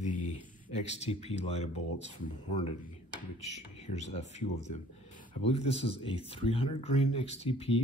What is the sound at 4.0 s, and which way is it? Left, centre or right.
Speech, centre.